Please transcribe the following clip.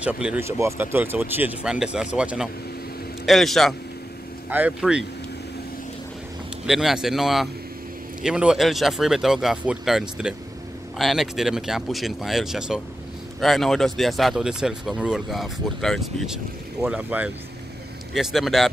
Up late, reach about after 12, so we change from this and so watch now. Hellshire, I pre. Then we say no, even though Hellshire free, better we go Fort Clarence today. And the next day then we can push in for Hellshire. So right now we just there sort out the self come roll go Fort Clarence Beach. All the vibes. Yes, them there.